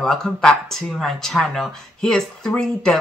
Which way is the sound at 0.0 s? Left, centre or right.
Centre.